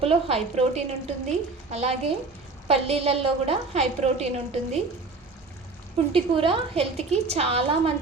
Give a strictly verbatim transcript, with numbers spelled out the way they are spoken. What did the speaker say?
High protein ఉంటుంది. అలాగే పల్లీలల్లో కూడా హై ప్రోటీన్ ఉంటుంది. పుంటికూర హెల్త్కి చాలా మంచి.